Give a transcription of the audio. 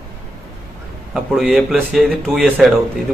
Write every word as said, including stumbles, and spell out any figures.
అప్పుడు ఏ ప్లస్ ఏ ఇది టూ ఏ సైడ్ అవుతుంది. ఇది.